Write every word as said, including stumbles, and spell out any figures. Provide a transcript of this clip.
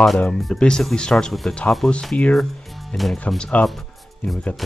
Bottom. It basically starts with the toposphere, and then it comes up. You know, we got the